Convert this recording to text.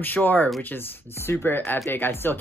Shore, which is super epic. I still